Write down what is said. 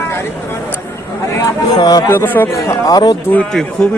প্রিয় দর্শক, আরো দুইটি খুবই